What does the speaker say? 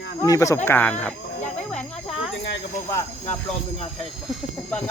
มีประสบการณ์ครับ อยากได้แหวนงาช้าง ยังไงก็บอกว่างาปลอมหรืองาแท้ผมว่างา